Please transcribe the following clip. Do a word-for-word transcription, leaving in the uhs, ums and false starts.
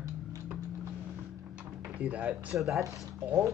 Do that. So that's all.